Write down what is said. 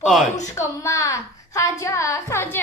Oj. Poduszką ma. Hadzia, Hadzia.